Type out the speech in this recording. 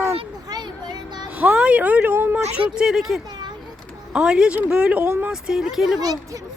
Hayır, böyle daha Hayır, öyle olmaz, çok tehlikeli. Alyacığım, böyle olmaz, tehlikeli bu.